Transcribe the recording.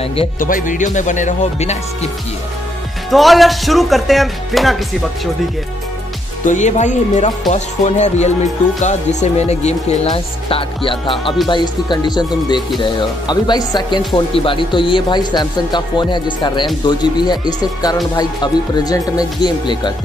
तो भाई वीडियो में बने रहो बिना स्किप किए। तो आओ यार शुरू करते हैं बिना किसी बकचोदी के। तो ये भाई मेरा फर्स्ट फ़ोन है Realme 2 का, जिसे मैंने गेम खेलना स्टार्ट किया था। अभी भाई इसकी कंडीशन तुम देख ही रहे हो। अभी भाई सेकंड फ़ोन की बारी, तो ये भाई सैमसंग का फ़ोन है जिसका रैम 2 GB है। इसे करण भाई अभी प्रेजेंट में गेम प्ले करते।